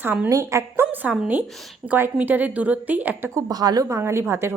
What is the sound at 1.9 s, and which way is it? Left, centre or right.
A woman's voice, right.